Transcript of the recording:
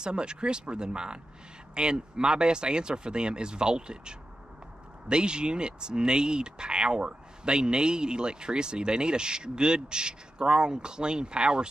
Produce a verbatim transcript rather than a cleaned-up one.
So much crisper than mine? And my best answer for them is voltage. These units need power. They need electricity. They need a good, strong, clean power.